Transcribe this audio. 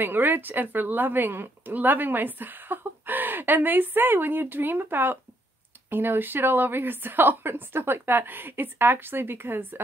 Rich and for loving myself. And they say when you dream about, you know, shit all over yourself and stuff like that, it's actually because